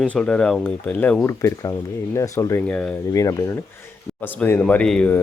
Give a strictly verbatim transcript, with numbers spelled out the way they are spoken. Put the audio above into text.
சொல்கிறாரு, அவங்க இப்போ இல்லை, ஊருக்கு போயிருக்காங்க, என்ன சொல்கிறீங்க நிவீன் அப்படின்னு. பசுபதி இந்த மாதிரி.